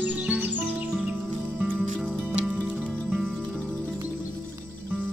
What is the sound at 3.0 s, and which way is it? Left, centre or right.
Music, centre.